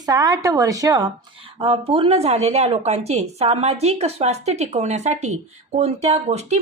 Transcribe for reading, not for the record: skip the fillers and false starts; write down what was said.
60 वर्ष पूर्ण झालेल्या लोकांचे सामाजिक स्वास्थ्य टिकवण्यासाठी कोणत्या गोष्टी?